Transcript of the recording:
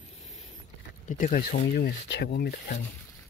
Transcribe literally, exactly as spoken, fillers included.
이때까지 송이 중에서 최고입니다, 향이.